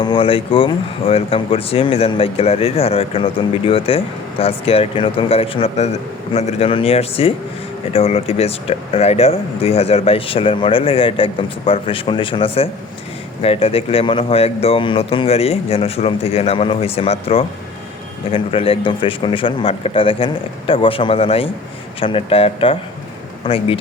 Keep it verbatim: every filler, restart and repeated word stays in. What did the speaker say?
আসসালামু আলাইকুম, welcome করছি মিজান বাইক গ্যালারির আরও একটা নতুন ভিডিওতে। তো আজকে আরেকটি নতুন কালেকশন আপনাদের আপনাদের জন্য নিয়ে আসছি। এটা হলো টিভিএস রাইডার, দুই হাজার বাইশ সালের মডেল। এই গাড়িটা একদম super fresh condition আছে। গাড়িটা দেখলে মনে হয় একদম নতুন গাড়ি, যেন শোরুম থেকে নামানো হয়েছে মাত্র। দেখেন, টোটালি একদম ফ্রেশ কন্ডিশন। মাডগার্ডটা দেখেন, একটা ঘষা মাজা নাই। সামনের টায়ারটা অনেক বিট।